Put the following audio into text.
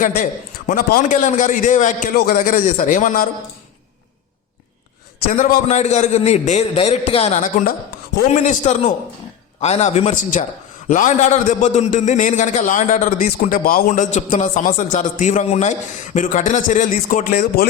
ఎందుకంటే మొన్న పవన్ కళ్యాణ్ గారు ఇదే వ్యాఖ్యలు ఒక దగ్గర చేశారు. ఏమన్నారు? చంద్రబాబు నాయుడు గారిని డైరెక్ట్గా ఆయన అనకుండా హోమ్ మినిస్టర్ను ఆయన విమర్శించారు. Law and order దెబ్బతింటుంది, నేను కనుక law and order తీసుకుంటే బాగుండదు, చెప్తున్న సమస్యలు చాలా తీవ్రంగా ఉన్నాయి, మీరు కఠిన చర్యలు తీసుకోవట్లేదు, పోలీస్.